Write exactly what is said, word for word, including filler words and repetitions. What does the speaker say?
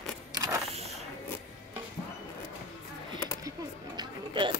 Good.